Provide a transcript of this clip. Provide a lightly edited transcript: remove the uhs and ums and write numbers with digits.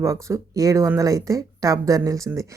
Box 700 అయితే top ధర నిలిచింది.